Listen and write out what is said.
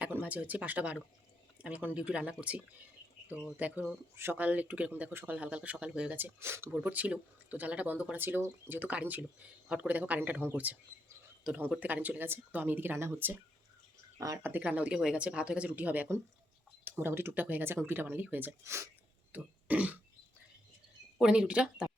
এখন বাজে হচ্ছে 5টা 12। আমি এখন ডিউটি রান্না করছি। তো দেখো সকাল একটু কীরকম, দেখো সকাল হালকা হালকা সকাল হয়ে গেছে, ভোর ভোর ছিল। তো জানলাটা বন্ধ করা ছিল যেহেতু কারেন্ট ছিল, হট করে দেখো কারেন্টটা ঢং করছে, তো ঢং করতে কারেন্ট চলে গেছে। তো আমি এদিকে রান্না হচ্ছে, আর অর্ধেক রান্না ওদিকে হয়ে গেছে, ভাত হয়ে গেছে, রুটি হবে এখন, মোটামুটি টুকটাক হয়ে গেছে, এখন রুটিটা বানালেই হয়ে যায়। তো করে নিই রুটিটা।